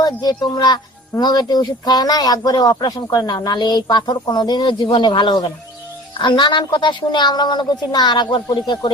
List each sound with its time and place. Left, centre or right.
0.0 s speech: left
3.2 s a woman's voice: left